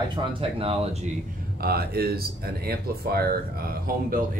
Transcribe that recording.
Hytron technology is an amplifier, home-built